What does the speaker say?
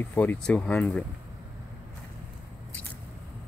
4200.